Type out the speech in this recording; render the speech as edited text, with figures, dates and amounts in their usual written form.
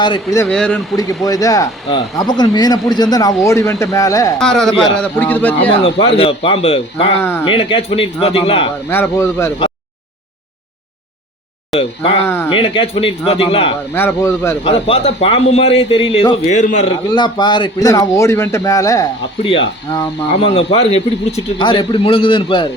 பாரு, இப்படிதான் வேறுன்னு பிடிக்க போயுதா. அப்புறம் மீனை பிடிச்சிருந்தா நான் ஓடி வந்துட்டேன் மேல. பாரு, அதை பாரு, அதை பிடிக்குது பாத்தியா? ஆமாங்க, பாருங்க, பாம்பு மீனை கேட்ச் பண்ணிட்டு பாத்தீங்களா? பாரு, மேல போகுது பாரு. மீனை கேட்ச் பண்ணிட்டு பாத்தீங்களா? பாரு, மேல போகுது பாரு. அதை பார்த்தா பாம்பு மாதிரியே தெரியல, ஏதோ வேறு மாதிரி இருக்கு. நல்லா பாரு, இப்படிதான் நான் ஓடி வந்துட்டேன் மேல. அப்படியா? ஆமா. ஆமாங்க, பாருங்க எப்படி புடிச்சிட்டு இருக்கு. பாரு எப்படி முழுங்குதுன்னு பாரு.